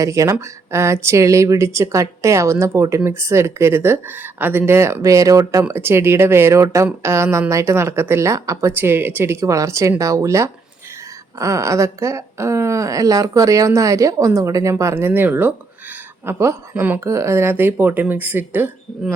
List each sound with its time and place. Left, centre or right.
0.0 s speech: right
5.7 s speech: right
8.7 s speech: right
16.2 s speech: right